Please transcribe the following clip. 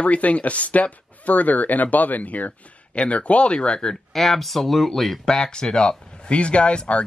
Everything a step further and above in here, and their quality record absolutely backs it up. These guys are